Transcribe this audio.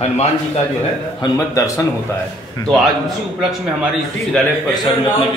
हनुमान जी का जो है हनुमत दर्शन होता है। तो आज उसी उपलक्ष्य में हमारे विश्वविद्यालय परिसर में अपने।